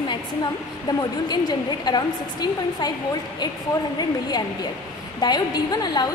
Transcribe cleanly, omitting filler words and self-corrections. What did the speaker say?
Maximum, the module can generate around 16.5 volt at 400 milliampere. Diode D1 allows